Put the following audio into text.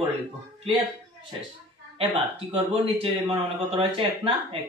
করে লিখবো। ক্লিয়ার? শেষ। এবার কি করব, নিচে মনে মনে কত রয়েছে, এক না, এক।